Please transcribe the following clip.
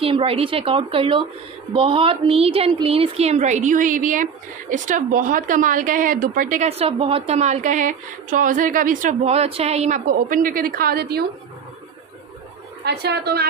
Embroidery checkout कर लो, बहुत neat and clean इसकी एम्ब्रॉयडरी हुई हुई है। स्टफ़ बहुत कमाल का है, दुपट्टे का स्टफ़ बहुत कमाल का है, ट्राउज़र का भी स्टफ़ बहुत अच्छा है। ये मैं आपको ओपन करके दिखा देती हूँ। अच्छा, तो मैं